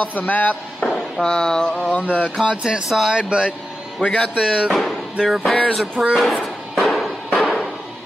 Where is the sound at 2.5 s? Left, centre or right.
Centre.